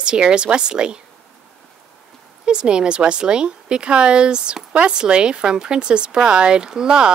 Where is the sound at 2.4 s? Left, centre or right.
Centre.